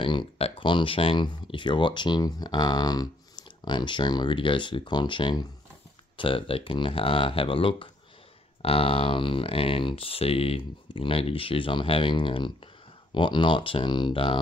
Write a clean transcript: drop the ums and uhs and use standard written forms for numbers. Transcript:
At Quansheng, if you're watching, I'm sharing my videos with Quansheng so that they can have a look and see, you know, the issues I'm having and whatnot, and